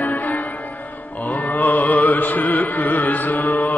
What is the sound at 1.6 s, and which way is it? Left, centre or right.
Music, left.